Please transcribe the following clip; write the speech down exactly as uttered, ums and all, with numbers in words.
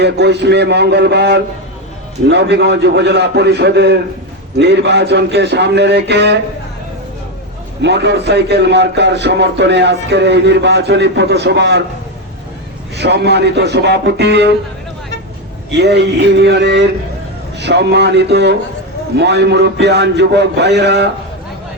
একুশ মে মঙ্গলবার নবীগঞ্জ উপজেলা পরিষদের নির্বাচনকে সামনে রেখে মোটরসাইকেল মার্কার সমর্থনে আজকের এই নির্বাচনী পথসভার সম্মানিত সভাপতি, এই ইউনিয়নের সম্মানিত ময় মুরব্বিয়ান যুবক ভাইয়েরা।